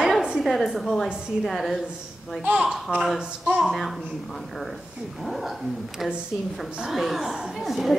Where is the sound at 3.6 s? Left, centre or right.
Centre.